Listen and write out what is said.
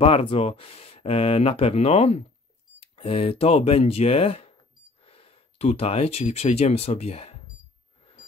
Bardzo na pewno. To będzie tutaj, czyli przejdziemy sobie.